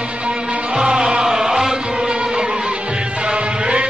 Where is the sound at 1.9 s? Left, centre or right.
Right.